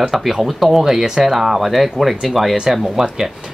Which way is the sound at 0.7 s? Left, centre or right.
Centre.